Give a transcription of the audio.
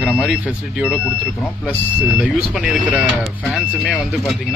மாதிரி ஃபெசிலிட்டியோட கொடுத்துருக்குறோம். ப்ளஸ் இதில் யூஸ் பண்ணியிருக்கிற ஃபேன்ஸுமே வந்து பார்த்தீங்கன்னா.